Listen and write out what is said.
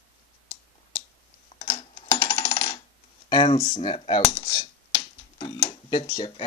And snap out the bit chip.